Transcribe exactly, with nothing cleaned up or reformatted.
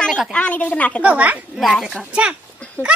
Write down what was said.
नहि कहतै। अहाँ नहि देबै तऽ माय के बौआ। माय के कहतै। जा।